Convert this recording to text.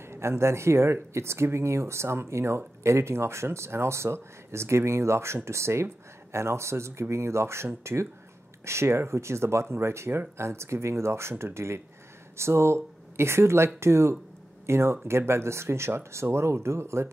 And then here it's giving you some, editing options, and also it's giving you the option to save, and also it's giving you the option to share, which is the button right here, and it's giving you the option to delete. So if you'd like to, get back the screenshot, so what I'll do, let